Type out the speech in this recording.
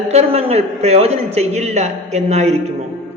സൽക്കർമ്മങ്ങൾ പ്രയോജനം ചെയ്യില്ല എന്നായിരിക്കുമോ?